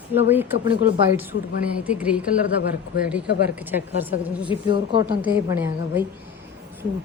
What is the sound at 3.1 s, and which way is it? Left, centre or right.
A woman's voice, centre.